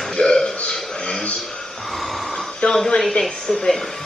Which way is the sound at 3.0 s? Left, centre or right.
Left.